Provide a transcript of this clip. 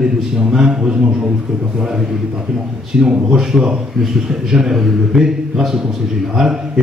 Les dossiers en main, heureusement Jean-Louis est encore là avec le département, sinon Rochefort ne se serait jamais redéveloppé grâce au Conseil général.